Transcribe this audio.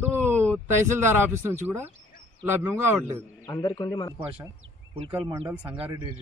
తహసీల్దార్ office నుంచి కూడా లభ్యం కావట్లేదు. అందరికీ ఉంది మన పాషా, పుల్కల్ మండల్, సంగారెడ్డి.